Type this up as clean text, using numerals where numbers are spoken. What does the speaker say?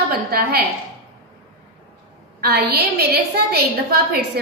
बनता है। आइए मेरे साथ एक दफ़ा फिर से।